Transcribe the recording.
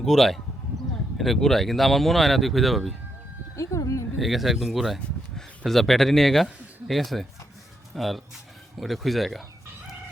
গোড়ায়, এটা গোড়ায়, কিন্তু আমার মনে হয় না তুই খুঁজে পাবি। এই গেছে একদম গোড়ায়। তাহলে যা, ব্যাটারি নিয়ে গা, ঠিক আছে, আর ওটা খুঁজে গা।